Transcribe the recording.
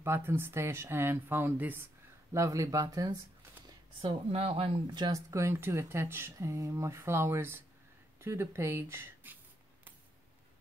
Button stash and found these lovely buttons. So now I'm just going to attach my flowers to the page.